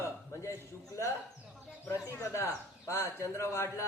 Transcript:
म्हणजे शुक्ल प्रतिपदा. पहा, चंद्र वाढला.